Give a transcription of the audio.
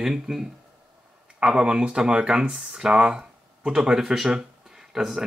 Hinten. Aber man muss da mal ganz klar Butter bei die Fische. Das ist ein